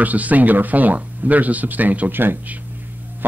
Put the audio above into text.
Versus singular form. There's a substantial change.